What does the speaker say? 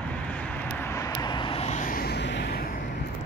(no speech)